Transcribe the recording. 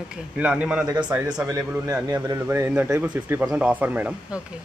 ఇలా అన్ని మన దగ్గర సైజెస్ అవైలబుల్ ఉన్నాయి, అన్ని అవైలబుల్ ఉన్నాయి. ఏంటంటే ఇప్పుడు 50% ఆఫర్ మేడం.